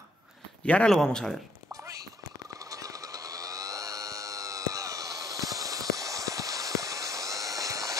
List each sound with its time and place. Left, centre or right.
0.7 s a man's voice: centre
1.7 s a sound: right
2.7 s chainsaw: right